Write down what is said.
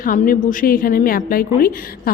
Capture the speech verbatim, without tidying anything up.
সামনে বসে এখানে আমি অ্যাপ্লাই করি।